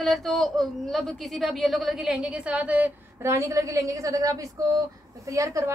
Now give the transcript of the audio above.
Colour तो मतलब किसी भी आप येलो कलर के लहंगे के साथ, रानी कलर के लहंगे के साथ अगर आप इसको तैयार करवा।